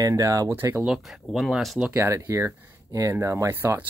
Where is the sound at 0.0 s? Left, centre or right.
Right.